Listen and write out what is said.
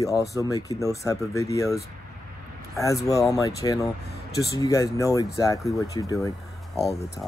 Also making those type of videos as well on my channel, just so you guys know exactly what you're doing all the time.